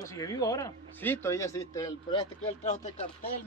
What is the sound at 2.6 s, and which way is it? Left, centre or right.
Speech, left.